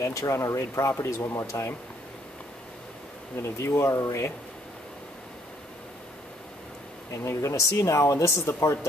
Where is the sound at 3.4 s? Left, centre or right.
Left.